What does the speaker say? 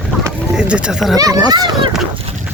এই যে চাচার হাতে মাছ।